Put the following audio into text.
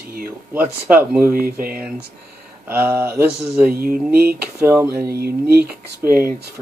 You. What's up, movie fans? This is a unique film and a unique experience for